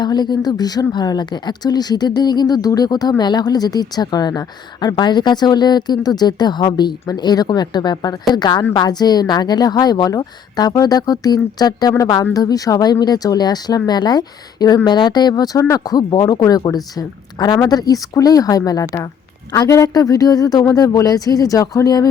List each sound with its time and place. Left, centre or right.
0.0 s speech: left
14.8 s speech: left